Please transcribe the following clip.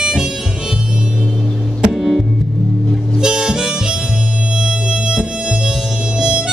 (no speech)